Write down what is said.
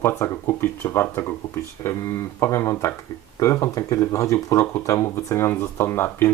Opłaca go kupić, czy warto go kupić? Powiem Wam tak, telefon ten, kiedy wychodził pół roku temu, wyceniony został na